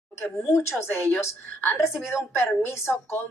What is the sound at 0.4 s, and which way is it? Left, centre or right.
A woman's voice, left.